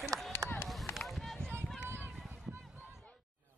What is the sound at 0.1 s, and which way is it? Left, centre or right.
Run, right.